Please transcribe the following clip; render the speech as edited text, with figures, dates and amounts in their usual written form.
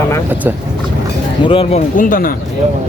আচ্ছা। মুরারবন্দ কোন থানা?